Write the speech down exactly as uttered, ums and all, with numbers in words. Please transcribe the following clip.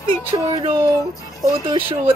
Picture nung photoshoot.